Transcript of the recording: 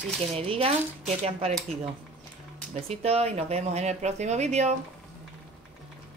Y que me digan qué te han parecido. Un besito y nos vemos en el próximo vídeo.